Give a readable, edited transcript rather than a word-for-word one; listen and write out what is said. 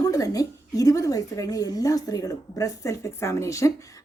അതുകൊണ്ട് തന്നെ 20 വയസ്സ് കഴിഞ്ഞ എല്ലാ സ്ത്രീകളും breast self examination.